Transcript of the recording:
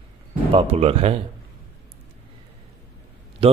Popular हैं।